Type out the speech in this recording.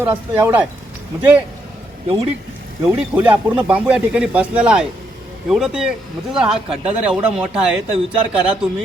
रस्ता एवढा आहे, म्हणजे एवढी एवढी खोली, हा पूर्ण बांबू या ठिकाणी बसलेला आहे. एवढं ते म्हणजे जर हा खड्डा जर एवढा मोठा आहे तर विचार करा तुम्ही.